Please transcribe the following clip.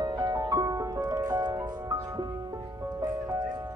(no speech)